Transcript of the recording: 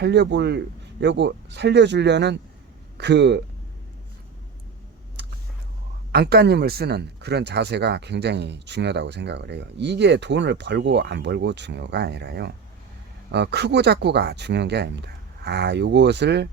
살려보려고 살려주려는 그 안간힘을 쓰는 그런 자세가 굉장히 중요하다고 생각을 해요. 이게 돈을 벌고 안 벌고 중요가 아니라요. 크고 작고가 중요한 게 아닙니다. 아, 요것을